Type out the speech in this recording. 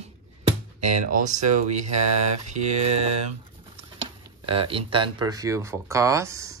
And also we have here Intan perfume for cars.